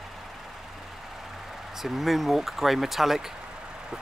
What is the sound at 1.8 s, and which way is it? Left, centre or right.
Speech, centre.